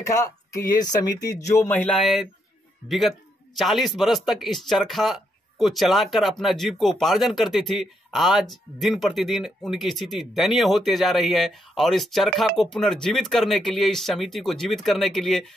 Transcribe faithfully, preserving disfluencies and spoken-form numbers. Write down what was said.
देखा कि ये समिति जो महिलाएं विगत चालीस बरस तक इस चरखा को चलाकर अपना जीव को उपार्जन करती थी, आज दिन प्रतिदिन उनकी स्थिति दयनीय होते जा रही है और इस चरखा को पुनर्जीवित करने के लिए, इस समिति को जीवित करने के लिए।